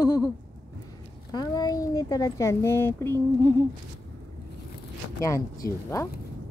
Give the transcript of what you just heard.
かわいいね、トラちゃんね。クリン。ヤンチューは？